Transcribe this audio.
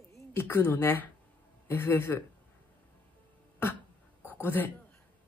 行くのね。FF。あ、ここで。